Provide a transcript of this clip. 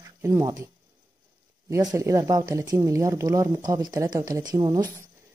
الماضي، ليصل إلى 34 مليار دولار مقابل 33.5.